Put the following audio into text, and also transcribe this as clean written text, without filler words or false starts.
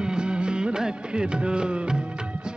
रख दो।